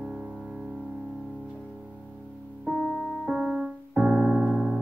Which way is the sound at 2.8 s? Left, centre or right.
Centre.